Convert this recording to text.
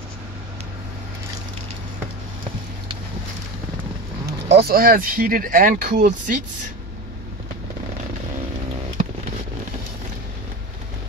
Also has heated and cooled seats.